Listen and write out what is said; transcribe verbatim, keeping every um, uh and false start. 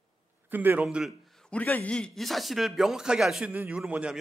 근데 여러분들, 우리가 이, 이 사실을 명확하게 알 수 있는 이유는 뭐냐면